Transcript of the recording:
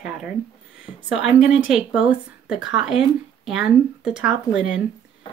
Pattern. So I'm going to take both the cotton and the top linen.